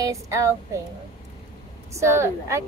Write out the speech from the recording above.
Is Elfin. So I